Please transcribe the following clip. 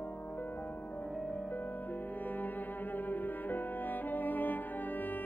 (no speech)